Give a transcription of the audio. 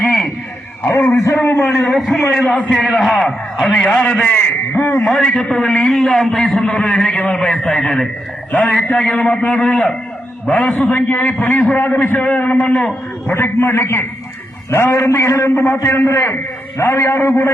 ಅವರು ರಿಸರ್ವ್ ಮಾಡಿದ, ವಕ್ಫ್ ಮಾಡಿದ ಆಸ್ತಿಯ ವಿನಃ ಅದು ಯಾರದೇ ಭೂ ಮಾಲೀಕತ್ವದಲ್ಲಿ ಇಲ್ಲ ಅಂತ ಈ ಸಂದರ್ಭದಲ್ಲಿ ಹೇಳಿಕೆ ನಾನು ಬಯಸ್ತಾ ಇದ್ದೇನೆ. ನಾನು ಹೆಚ್ಚಾಗಿ ಅದು ಮಾತನಾಡುವುದಿಲ್ಲ. ಬಹಳಷ್ಟು ಸಂಖ್ಯೆಯಲ್ಲಿ ಪೊಲೀಸರು ಆಗಮಿಸಿದ್ದಾರೆ ನಮ್ಮನ್ನು ಪ್ರೊಟೆಕ್ಟ್ ಮಾಡಲಿಕ್ಕೆ. ನಾನು ಅವರೊಂದಿಗೆ ಹೇಳುವ ಒಂದು ಮಾತೇನೆಂದರೆ, ನಾವು ಯಾರೂ ಕೂಡ.